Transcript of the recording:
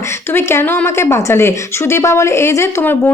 তুমি কেন আমাকে বাঁচালে? সুদীপা বলে, এই যে তোমার বোন।